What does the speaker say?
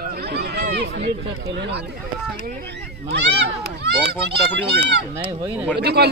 20 minute तक खेलो ना। बम फम फुटाफुटी हो गई? नहीं होई ना।